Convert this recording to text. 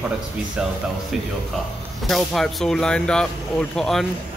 Products we sell that will fit your car. Tailpipes all lined up, all put on.